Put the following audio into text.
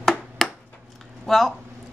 Well,